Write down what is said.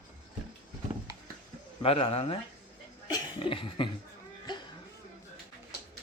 말을 안 하네?